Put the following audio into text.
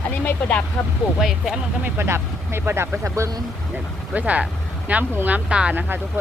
อันนี้ไม่ประดับค่ะปลูกไว้แฟมมันก็ไม่ประดับไม่ประดับไปซะเบิ้ง ไปซะงามหูงามตานะคะ ทุกคน